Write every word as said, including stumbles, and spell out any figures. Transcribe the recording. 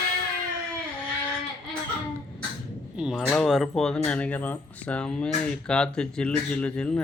மழை வரப்போகுதுன்னு நினைக்கிறோம். செம்மையாக காற்று ஜில்லு ஜில்லு ஜில்லுன்னு.